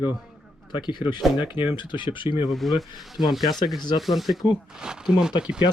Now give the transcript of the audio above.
Takich roślinek, nie wiem, czy to się przyjmie w ogóle. Tu mam piasek z Atlantyku, tu mam taki piasek.